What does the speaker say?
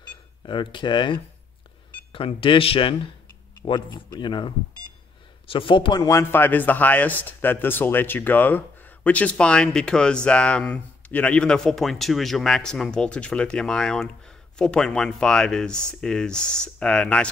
Okay. Condition, what, you know. So 4.15 is the highest that this will let you go, which is fine because, you know, even though 4.2 is your maximum voltage for lithium ion, 4.15 is a nice